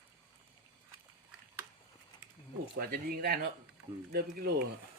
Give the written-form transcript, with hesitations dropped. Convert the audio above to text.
โอ้กว่าจะยิงได้เนาะเดินไปกิโลเนาะ